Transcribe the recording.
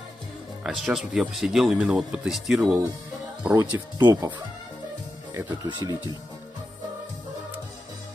А сейчас вот я посидел, именно вот потестировал против топов этот усилитель.